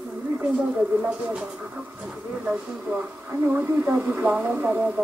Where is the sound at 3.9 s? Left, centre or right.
Centre.